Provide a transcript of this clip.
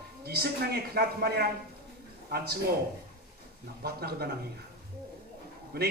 Gisik nange knatimanirang an·chingo nambatna gita nangenga. Uni